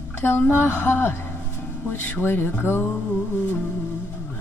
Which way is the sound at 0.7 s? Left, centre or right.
Left.